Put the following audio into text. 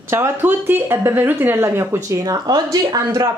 Ciao a tutti e benvenuti nella mia cucina. Oggi andrò a